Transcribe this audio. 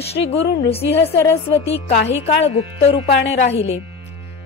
श्री गुरु नृसिंह सरस्वती काही काळ गुप्त रूपाने राहिले.